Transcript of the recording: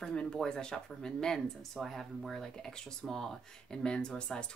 For him in boys, I shop for him in men's, and so I have him wear like extra small in men's or size.